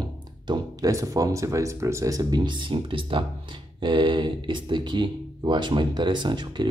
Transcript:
Então, dessa forma você faz esse processo, é bem simples, tá? Esse daqui eu acho mais interessante porque ele